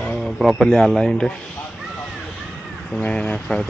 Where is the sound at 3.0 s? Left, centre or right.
Centre.